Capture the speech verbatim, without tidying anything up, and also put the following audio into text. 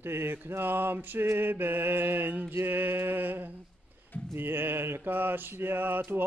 Ty k nam przybędzie. Wielka światło.